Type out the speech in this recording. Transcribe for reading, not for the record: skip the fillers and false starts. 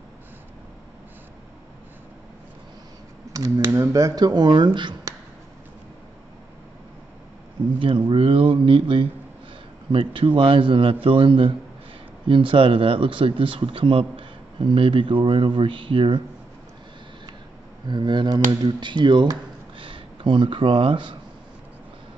And then I'm back to orange. Again, real neatly, I make two lines and I fill in the inside of that. Looks like this would come up and maybe go right over here. And then I'm going to do teal going across.